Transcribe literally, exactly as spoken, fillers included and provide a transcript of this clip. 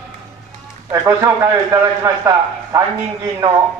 ご紹介をいただきました参議院議員の。